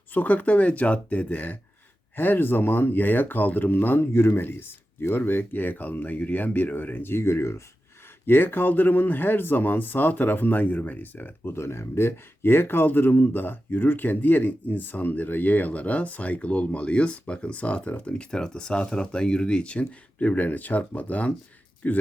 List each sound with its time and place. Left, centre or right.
0.1 s speech: left
4.1 s speech: left
8.3 s speech: left